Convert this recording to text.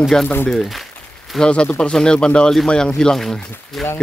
Ganteng dewe. Salah satu personel Pandawa 5 yang hilang. Hilang.